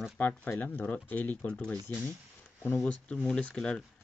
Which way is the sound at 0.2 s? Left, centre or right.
Left.